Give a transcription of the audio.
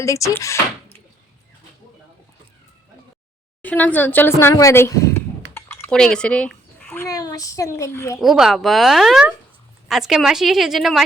দেখছি। শোনা, চলো স্নান করে দেই, পড়ে গেছে রে। ও বাবা, আজকে মাসি এসে জন্য।